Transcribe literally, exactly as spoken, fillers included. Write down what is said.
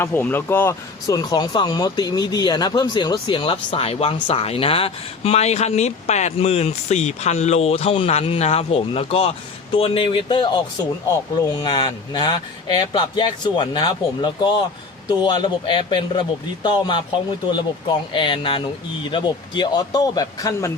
ผมแล้วก็ส่วนของฝั่งมัลติมีเดียนะ เพิ่มเสียงลดเสียงรับสายวางสายนะฮะไมล์คันนี้ แปดหมื่นสี่พัน โลเท่านั้นนะครับผมแล้วก็ตัว Navigator ออกศูนย์ออกโรงงานนะฮะแอร์ปรับแยกส่วนนะครับผมแล้วก็ตัวระบบแอร์เป็นระบบดิจิตอลมาพร้อมกับตัวระบบกรองแอร์ nanoe ระบบเกียร์ออโต้แบบขั้นบัน